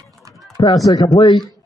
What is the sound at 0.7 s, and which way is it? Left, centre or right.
Speech, left.